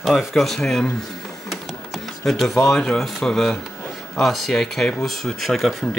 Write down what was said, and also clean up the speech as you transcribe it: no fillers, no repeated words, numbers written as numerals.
I've got a divider for the RCA cables, which I got from